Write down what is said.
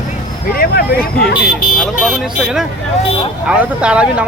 ভালো কখন এসছো না? আমরা তো তারাবি।